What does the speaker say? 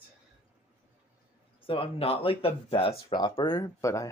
So I'm not like the best rapper, but I